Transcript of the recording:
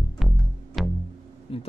Então